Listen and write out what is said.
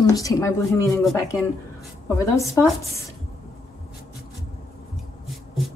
I'll just take my Bluehemian and go back in over those spots.